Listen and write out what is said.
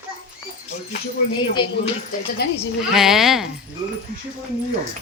এই যে মন্দিরটা, এটা জানিস? হ্যাঁ। কিসে করে নিয়ে যাবো?